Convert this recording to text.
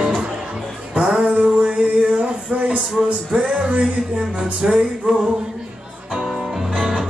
By the way, your face was buried in the table.